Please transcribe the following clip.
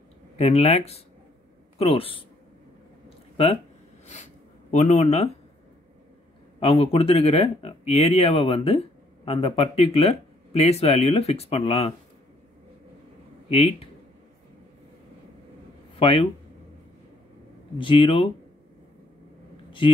10 lakhs, crores. இப்போ ஒன்று ஒன்றா அவங்க கொடுத்துருக்கிற ஏரியாவை வந்து அந்த பர்டிகுலர் பிளேஸ் வேல்யூவில் ஃபிக்ஸ் பண்ணலாம். 8 5 0.